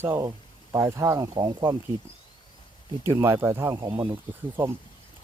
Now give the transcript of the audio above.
เซาปลายทางของความคิด หรือจุดหมายปลายทางของมนุษย์ก็คือความ